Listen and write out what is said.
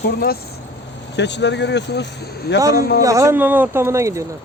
Kurnaz keçileri görüyorsunuz. Tam Yakalanmamak için yakalanmama ortamına gidiyorlar.